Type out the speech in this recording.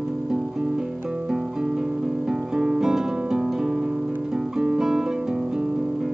(no speech)